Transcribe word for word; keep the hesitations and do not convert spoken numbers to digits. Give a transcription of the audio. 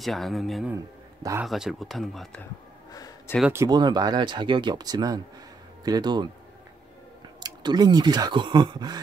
않으면은 나아가질 못하는 것 같아요. 제가 기본을 말할 자격이 없지만 그래도 뚫린 입이라고.